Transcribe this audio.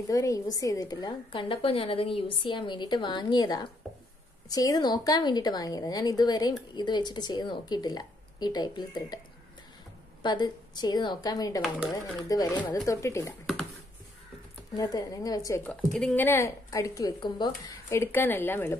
ഇതുവരെ യൂസ് ചെയ്തിട്ടില്ല. കണ്ടപ്പോൾ ഞാനത് യൂസ് ചെയ്യാൻ വേണ്ടിയിട്ട് വാങ്ങിയതാ, ചെയ്ത് നോക്കാൻ വേണ്ടിയിട്ട് വാങ്ങിയതാ. ഞാൻ ഇതുവരെയും ഇത് വെച്ചിട്ട് ചെയ്ത് നോക്കിയിട്ടില്ല ഈ ടൈപ്പിൽ ത്രെഡ്. അപ്പം അത് ചെയ്ത് നോക്കാൻ വേണ്ടിയിട്ട് വാങ്ങിയത്. ഞാൻ ഇതുവരെയും അത് തൊട്ടിട്ടില്ല. ഇതിനകത്ത് ഞാനങ്ങ് വെച്ചേക്കുക. ഇതിങ്ങനെ അടുക്കി വെക്കുമ്പോൾ എടുക്കാനെല്ലാം എളുപ്പം.